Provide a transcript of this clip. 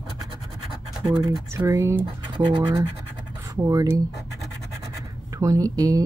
43, 4, 40, 28.